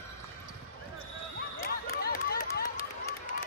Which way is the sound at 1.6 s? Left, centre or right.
Left.